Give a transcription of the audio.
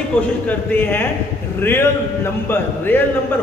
कोशिश करते हैं real number. Real number.